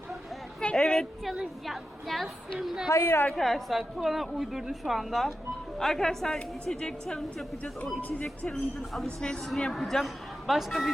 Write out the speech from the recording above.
Tek tek challenge yapacağız. Şimdi Hayır arkadaşlar, Tuana uydurdu şu anda. Arkadaşlar, içecek challenge yapacağız. O içecek challenge'ın alışverişini yapacağım. Başka bir